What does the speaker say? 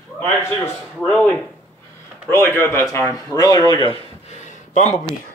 My accuracy was really, really good that time. Really, really good. Bumblebee.